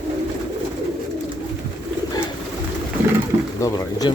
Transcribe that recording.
Dobra, idziemy.